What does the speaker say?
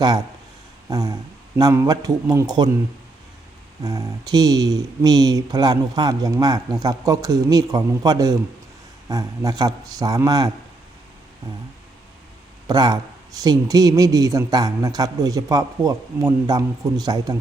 าส นำวัตถุมงคล ที่มีพลานุภาพอย่างมากนะครับ ก็คือมีดของหลวงพ่อเดิม นะครับ สามารถ ปราบสิ่งที่ไม่ดีต่างๆนะครับ โดยเฉพาะพวกมนต์ดำคุณไสย